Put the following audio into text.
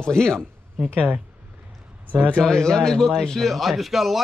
Of him. Okay. So that's all you got Okay, let me look and see. I just got a light.